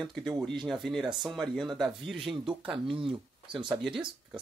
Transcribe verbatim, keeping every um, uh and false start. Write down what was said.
Que deu origem à veneração mariana da Virgem do Caminho. Você não sabia disso? Fica